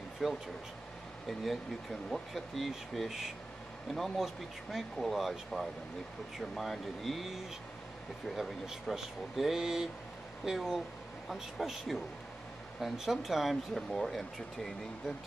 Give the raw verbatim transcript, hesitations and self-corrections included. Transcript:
Filters. And yet you can look at these fish and almost be tranquilized by them. They put your mind at ease. If you're having a stressful day, they will unstress you. And sometimes they're more entertaining than